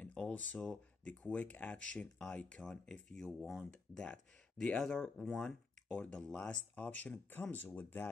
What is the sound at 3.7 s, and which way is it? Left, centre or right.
Speech, centre.